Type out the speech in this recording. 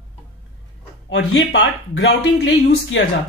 और ये part grouting के लिए यूज किया जाता।